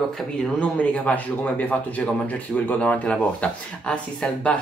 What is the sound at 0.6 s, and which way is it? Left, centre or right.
Speech, left.